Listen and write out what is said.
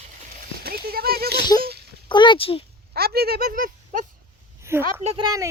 मी तुझ्या बाजू बसली. कोणाची? आपली ते बस बस बस, आपलंच राहणं.